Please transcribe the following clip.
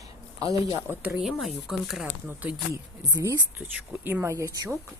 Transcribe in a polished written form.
Але я отримаю конкретно тоді звісточку і маячок.